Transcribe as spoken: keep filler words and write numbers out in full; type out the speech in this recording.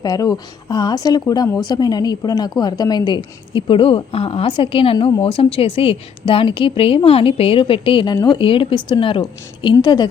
ఆ ఆశలు కూడా మోసమేనని ఇప్పుడు నాకు అర్థమైంది. ఇప్పుడు ఆ ఆశకి నన్ను మోసం చేసి దానికి ప్రేమ అని పేరు పెట్టి నన్ను ఏడిపిస్తున్నారు. ఇంత.